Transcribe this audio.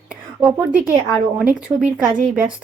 অপরদিকে আরও অনেক ছবির কাজেই ব্যস্ত।